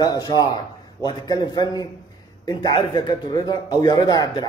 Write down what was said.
شعر وهتتكلم فني. انت عارف يا كابتن رضا أو يا رضا عبد.